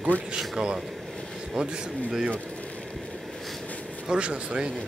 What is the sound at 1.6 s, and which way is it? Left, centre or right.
Speech, right.